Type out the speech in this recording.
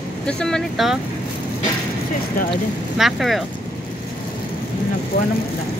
Gusto mo nito? Sa isda din. Mackerel. Nagkuha na mo da.